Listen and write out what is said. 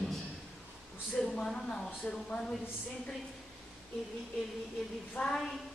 O ser humano não, o ser humano ele sempre, ele vai.